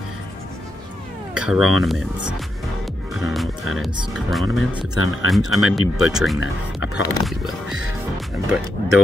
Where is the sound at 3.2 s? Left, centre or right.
Centre.